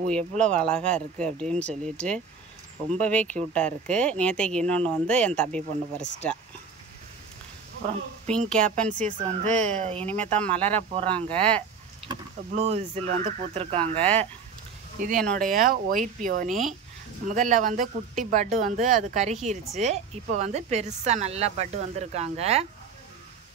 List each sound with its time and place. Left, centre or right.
0.4 s speech: centre
8.3 s speech: centre
8.5 s speech: right
10.3 s speech: centre
10.8 s a woman's voice: right
13.9 s speech: centre
15.0 s a woman's voice: right